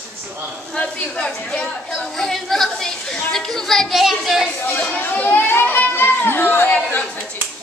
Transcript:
Happy birthday. Look at my name is.